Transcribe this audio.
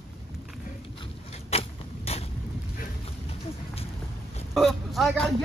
I got.